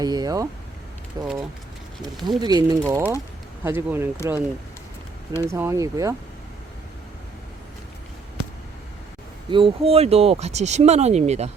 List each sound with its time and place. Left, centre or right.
0.0 s a sound: centre
1.2 s speech: centre
2.4 s speech: centre
9.5 s speech: right